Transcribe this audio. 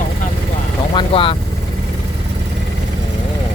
2,000 กว่า 2,000 กว่า โอ้โห